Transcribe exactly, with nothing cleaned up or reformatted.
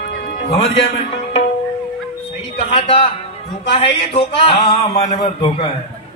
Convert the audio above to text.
समझ गया मैं। सही कहा था, धोखा है ये धोखा। हाँ हाँ मान्यवर, धोखा है।